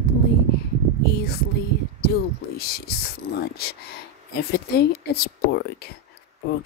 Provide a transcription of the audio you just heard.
Easily delicious lunch. Everything is pork. Pork.